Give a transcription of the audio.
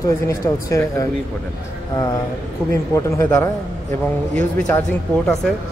তো এই জিনিসটা হচ্ছে খুবই ইম্পর্টেন্ট হয়ে দাঁড়ায়। এবং USB charging port আছে।